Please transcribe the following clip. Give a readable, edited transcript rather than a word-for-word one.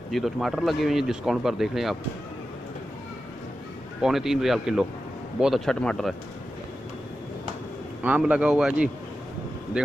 जी तो टमाटर लगे हुए हैं डिस्काउंट पर, देख लें आप, 2.75 रियाल किलो, बहुत अच्छा टमाटर है। आम लगा हुआ है जी।